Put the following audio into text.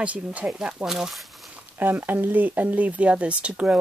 Might even take that one off and leave the others to grow